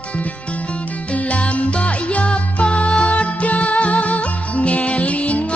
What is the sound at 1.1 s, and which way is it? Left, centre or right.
Music, left.